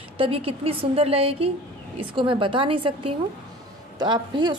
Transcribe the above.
तब ये कितनी सुंदर लगेगी इसको मैं बता नहीं सकती हूँ। तो आप भी।